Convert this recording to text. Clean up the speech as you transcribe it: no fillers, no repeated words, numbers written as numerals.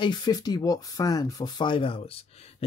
A 50-watt fan for 5 hours. Now